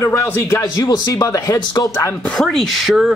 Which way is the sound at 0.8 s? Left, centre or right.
Left.